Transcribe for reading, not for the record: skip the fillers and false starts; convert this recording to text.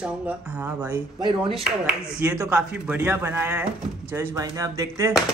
चाहूंगा। हाँ भाई। भाई रोनिश का ये तो काफी बढ़िया बनाया है जयेश भाई ने। अब देखते हैं।